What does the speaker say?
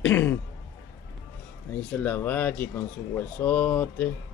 Ahí está la vaqui con su huesote.